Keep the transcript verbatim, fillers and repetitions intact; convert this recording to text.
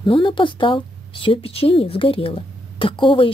Но он опоздал, все печенье сгорело. Такого